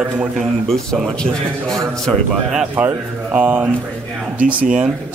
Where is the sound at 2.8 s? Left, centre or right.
Centre.